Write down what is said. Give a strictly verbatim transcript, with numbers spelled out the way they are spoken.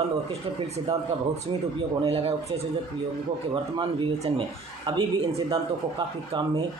और crystal field सिद्धांत का बहुत सीमित उपयोग होने लगा है। उपसहसंयोजक यौगिकों के वर्तमान विवेचन में अभी भी इन सिद्धांतों को काफ़ी काम में।